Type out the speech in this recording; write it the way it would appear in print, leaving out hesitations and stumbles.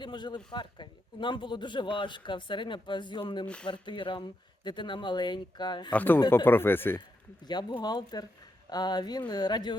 Ми жили в Харкові. Нам було дуже важко, все время по зйомним квартирам, дитина маленька. А хто ви по професії? Я бухгалтер, а він радіо.